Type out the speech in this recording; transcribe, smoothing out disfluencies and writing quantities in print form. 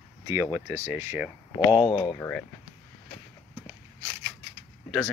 Deal with this issue. All over it. Doesn't.